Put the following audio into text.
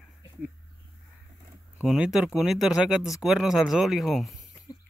Cunitor, Cunitor, saca tus cuernos al sol, hijo.